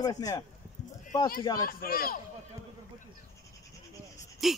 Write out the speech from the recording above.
С нея. Пас сега вече да видя.